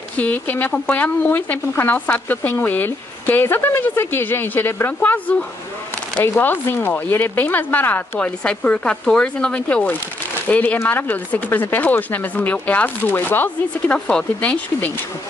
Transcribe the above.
Aqui, quem me acompanha há muito tempo no canal sabe que eu tenho ele, que é exatamente esse aqui, gente. Ele é branco azul. É igualzinho, ó. E ele é bem mais barato, ó. Ele sai por R$14,98. Ele é maravilhoso. Esse aqui, por exemplo, é roxo, né? Mas o meu é azul. É igualzinho esse aqui da foto. Idêntico, idêntico.